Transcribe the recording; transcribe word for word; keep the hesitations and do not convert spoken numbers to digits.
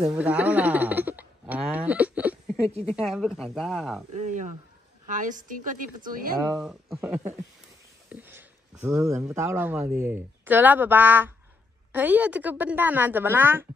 认不到了啊！今天还没看到。哎呦，还是丁哥的不走眼。哦，是认不到了嘛你？走了，爸爸。哎呀，这个笨蛋呢，怎么啦？